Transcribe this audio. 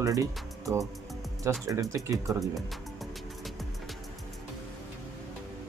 Already. তো just এটাতে click করে দিবেন।